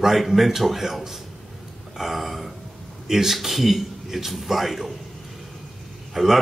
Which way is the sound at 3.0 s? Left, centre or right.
Centre.